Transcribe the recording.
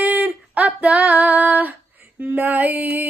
Up the night.